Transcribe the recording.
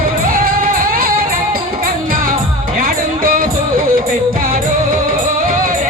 యాడుందో చూపెట్టారో.